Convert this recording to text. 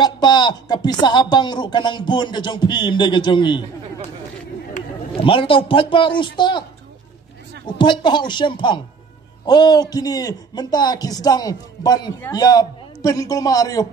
Katba ka pisa ha bank ruh ka nang bun ka jong phi, ym dei ka jong ngi. Namar kata u paidbah ruh u stad. U paidbah u shemphang. Oh, kine mynta ki sdang ban ïa pynkulmar ïa u.